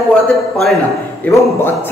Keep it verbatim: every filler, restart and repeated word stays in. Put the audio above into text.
করাতে পারে না এবং বাচ্চা।